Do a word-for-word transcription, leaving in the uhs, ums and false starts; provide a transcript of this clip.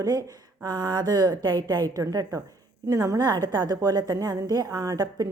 അത് ടൈറ്റായിട്ടുണ്ട് കേട്ടോ. ഇനി നമ്മൾ അടുത്ത അതുപോലെ തന്നെ അതിന്റെ അടപ്പിന്റെ.